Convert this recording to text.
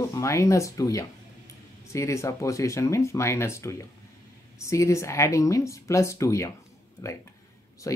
Minus 2m. Series opposition means minus 2m. Series adding means plus 2m, right? So